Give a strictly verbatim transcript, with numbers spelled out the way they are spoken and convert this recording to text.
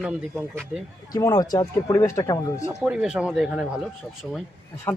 নাম দীপঙ্কর দে। কি মনে হচ্ছে, আজকের পরিবেশটা কেমন রয়েছে? না, পরিবেশ আমাদের এখানে ভালো সবসময়। শান্তি।